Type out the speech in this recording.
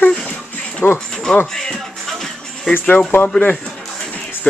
Oh, oh. He's still pumping it.